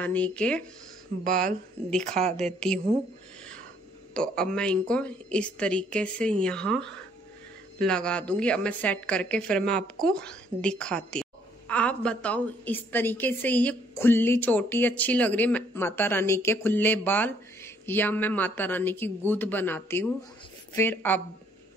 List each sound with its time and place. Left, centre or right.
0.0 s a woman's voice: centre
2.0 s a woman's voice: right
2.3 s a woman's voice: centre
4.1 s a woman's voice: centre